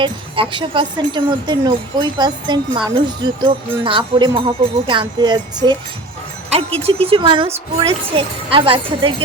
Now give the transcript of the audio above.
100%-এর মধ্যে 90% মানুষ জুতো না পরে মহাপ্রভুকে আনতে যাচ্ছে, আর কিছু কিছু মানুষ পরেছে। আর বাচ্চাদেরকে।